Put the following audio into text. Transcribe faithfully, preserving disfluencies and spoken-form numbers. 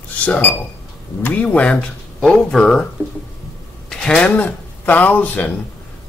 So we went over ten thousand.